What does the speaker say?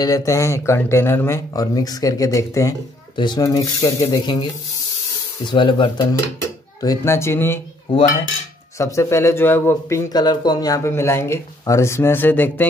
ले लेते हैं कंटेनर में और मिक्स करके देखते हैं। तो इसमें मिक्स करके देखेंगे इस वाले बर्तन में, तो इतना चीनी हुआ है। सबसे पहले जो है वो पिंक कलर को हम यहाँ पे मिलाएंगे और इसमें से देखते हैं।